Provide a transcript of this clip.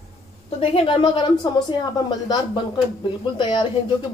तो देखिए गर्मा गर्म समोसे यहाँ पर मजेदार बनकर बिल्कुल तैयार हैं, जो कि।